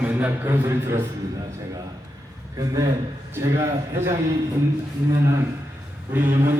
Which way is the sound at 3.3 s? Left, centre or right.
Right.